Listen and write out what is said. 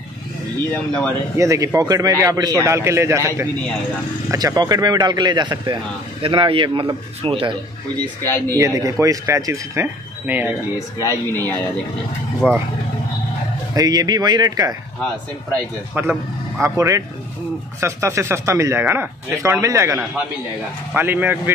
ये लवर है। ये देखिए पॉकेट में भी आप इसको डाल के ले जा सकते हैं। नहीं आएगा। अच्छा, पॉकेट में भी डाल के ले जा सकते हैं। हाँ। इतना ये मतलब स्मूथ है। कोई स्क्रैच नहीं। ये देखिए कोई स्क्रैच इसमें नहीं आएगा। स्क्रैच भी नहीं आएगा। देखिए वाह, ये भी वही रेट का है? हाँ, सेम प्राइस है। मतलब आपको रेट सस्ता से सस्ता मिल जाएगा ना, डिस्काउंट मिल जाएगा ना? हाँ मिल जाएगा। मान लीजिए मैं।